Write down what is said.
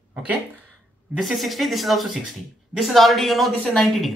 Okay, this is 60, this is also 60. This is already, you know, this is 90 degree.